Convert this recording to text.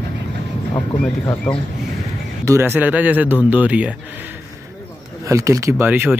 आपको मैं दिखाता हूँ। दूर ऐसे लग रहा है जैसे धुंध हो रही है, हल्की हल्की बारिश हो रही।